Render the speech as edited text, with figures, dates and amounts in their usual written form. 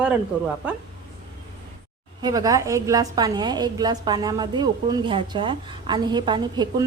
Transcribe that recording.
वरण करू आपण. हे बघा, एक ग्लास पाणी आहे. एक ग्लास पाण्यामध्ये उकळून घ्यायचं आहे आणि हे पाणी फेकून.